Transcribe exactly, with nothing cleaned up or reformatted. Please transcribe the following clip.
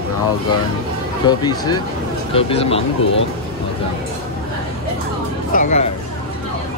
然后跟可比斯，可比斯芒果，然后这样，大概。